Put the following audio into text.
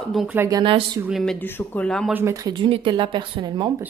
Donc la ganache, si vous voulez mettre du chocolat, moi je mettrais du Nutella personnellement parce